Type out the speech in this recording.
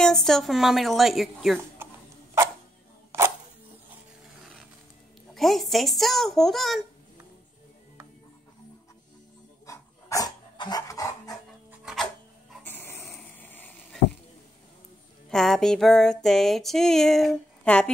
Stand still for mommy to light your... Okay, stay still. Hold on. Happy birthday to you. Happy